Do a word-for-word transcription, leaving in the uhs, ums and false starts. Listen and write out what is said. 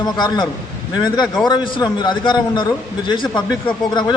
ఉద్యమకారులు ఉన్నారు. మేము ఎందుకంటే గౌరవిస్తున్నాం, మీరు అధికారం ఉన్నారు, మీరు చేసే పబ్లిక్ ప్రోగ్రామ్.